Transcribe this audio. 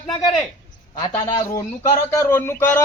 ના કરે. આ તાના રોડ નું કરો કે રોડ નું કરો?